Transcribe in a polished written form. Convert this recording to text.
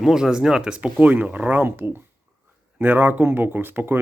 Можна зняти спокійно рампу, не раком боком, спокійно.